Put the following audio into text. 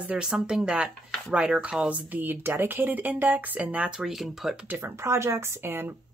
There's something that Writer calls the dedicated index, and that's where you can put different projects and